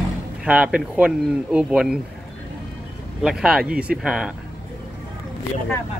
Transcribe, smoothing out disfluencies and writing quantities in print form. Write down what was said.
ถ้าเป็นคนอุบลราคา 25 ราคามา